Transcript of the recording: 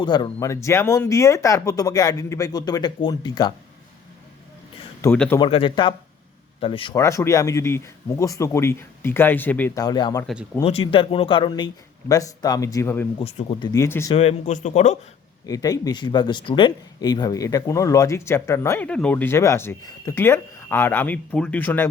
উদাহরণ, মানে যেমন দিয়ে তারপর তোমাকে আইডেন্টিফাই করতে হবে এটা কোন টিকা। তো এটা তোমার কাছে টাফ। তাহলে সরাসরি আমি যদি মুখস্থ করি টিকা হিসেবে, তাহলে আমার কাছে কোনো চিন্তার কোনো কারণ নেই। ব্যাস, তা আমি যেভাবে মুখস্থ করতে দিয়েছি সেভাবে মুখস্থ করো। এটাই বেশিরভাগ স্টুডেন্ট এইভাবে, এটা কোনো লজিক চ্যাপ্টার নয়, এটা নোট হিসেবে আসে। তো ক্লিয়ার? আর আমি ফুল টিউশনে।